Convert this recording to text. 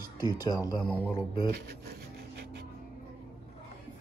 Detailed them a little bit.